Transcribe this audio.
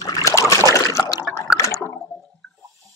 (no speech)